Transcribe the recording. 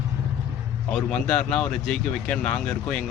அவர் வந்தார்னா அவரை ஜெயிக்க வைக்க நாங்கள் இருக்கோம். எங்கள்.